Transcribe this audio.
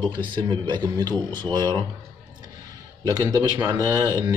السم بيبقى كميته صغيرة، لكن ده مش معناه ان.